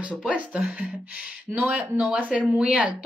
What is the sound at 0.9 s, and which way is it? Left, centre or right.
Speech, centre.